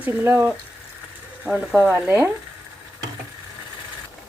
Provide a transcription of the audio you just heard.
సిమ్లో వండుకోవాలి.